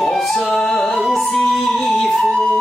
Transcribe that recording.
我相思。